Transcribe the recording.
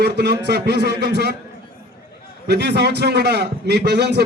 కోరుతున్నాం sir. Please welcome sir. ప్రతి సంవత్సరం కూడా మీ ప్రజెన్స్.